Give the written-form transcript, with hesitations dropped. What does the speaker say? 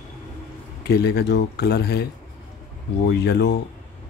केले का जो कलर है वो येलो।